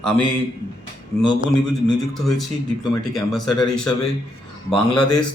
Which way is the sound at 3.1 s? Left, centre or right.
Centre.